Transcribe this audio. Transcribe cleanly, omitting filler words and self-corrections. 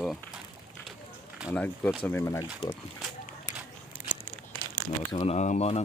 Managkot sa may managkot. No, so na mo nang.